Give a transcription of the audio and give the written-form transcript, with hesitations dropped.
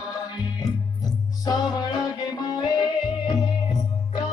सावळा गे माये.